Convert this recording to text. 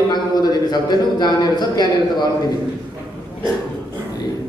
माग्नु दिन सक्दैनौँ, जहाँनिर छ त्यहाँनिर तपाईँहरूलाई दिने।